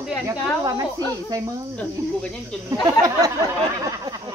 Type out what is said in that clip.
เดี๋ยวคือว่ามันสี่ใส่มึง กูก็ยังจนงง